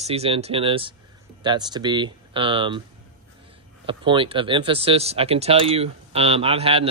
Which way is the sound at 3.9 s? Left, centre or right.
Centre.